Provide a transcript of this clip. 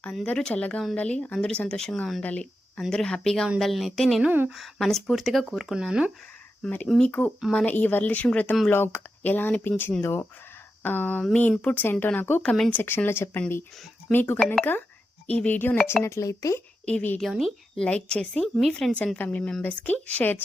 అందరూ చల్లగా ఉండాలి, అందరూ సంతోషంగా ఉండాలి, అందరూ హ్యాపీగా ఉండాలని అయితే నేను మనస్ఫూర్తిగా కోరుకున్నాను. మరి మీకు మన ఈ వరలక్ష్మి వ్రతం వ్లాగ్ ఎలా అనిపించిందో, మీ ఇన్పుట్స్ ఏంటో నాకు కమెంట్ సెక్షన్లో చెప్పండి. మీకు కనుక ఈ వీడియో నచ్చినట్లయితే ఈ వీడియోని లైక్ చేసి మీ friends and family మెంబర్స్కి షేర్.